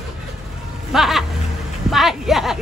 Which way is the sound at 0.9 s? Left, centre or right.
Centre.